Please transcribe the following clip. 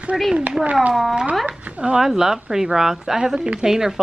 Pretty rock. Oh, I love pretty rocks. I have a container full.